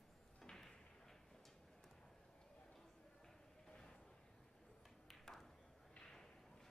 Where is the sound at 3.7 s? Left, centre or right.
Centre.